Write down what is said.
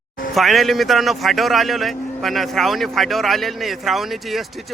Finally मित्रांनो, फाट्यावर आलेलो आहे, पण श्रावणी फाट्यावर आलेली नाही. श्रावणीची एसटीची.